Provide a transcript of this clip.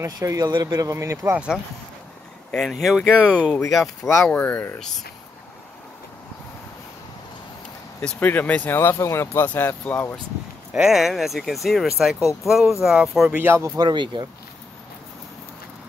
I'm gonna show you a little bit of a mini plaza. And here we go. We got flowers. It's pretty amazing. I love it when a plaza has flowers. And as you can see, recycled clothes for Villalba, Puerto Rico.